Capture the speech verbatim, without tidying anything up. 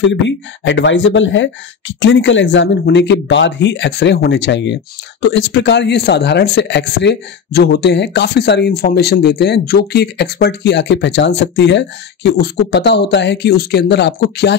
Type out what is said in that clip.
फिर भी एडवाइजेबल है कि क्लिनिकल एग्जामिन होने के बाद ही एक्सरे होने चाहिए। तो इस प्रकार ये साधारण से एक्सरे जो होते हैं काफ़ी सारी इंफॉर्मेशन देते हैं, जो कि एक एक्सपर्ट की आंखें पहचान सकती है कि उसको पता होता है कि उसके अंदर आपको क्या।